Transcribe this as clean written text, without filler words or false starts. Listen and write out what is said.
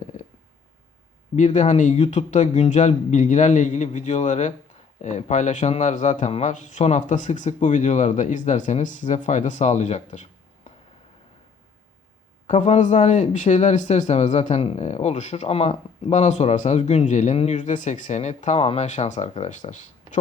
Bir de hani YouTube'da güncel bilgilerle ilgili videoları paylaşanlar zaten var. Son hafta sık sık bu videoları da izlerseniz size fayda sağlayacaktır. Kafanızda hani bir şeyler ister istemez zaten oluşur ama bana sorarsanız güncelin %80'i tamamen şans arkadaşlar. Çok